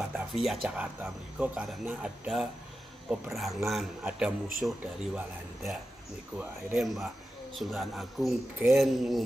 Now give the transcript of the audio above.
Batavia Jakarta menika karena ada peperangan, ada musuh dari Walanda. Niku akhirnya Mbah Sultan Agung gen.